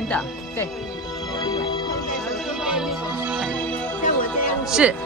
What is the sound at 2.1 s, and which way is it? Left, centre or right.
Music, centre.